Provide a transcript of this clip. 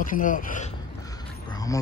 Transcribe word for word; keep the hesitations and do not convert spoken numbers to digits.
Fucking up. Bro, I'm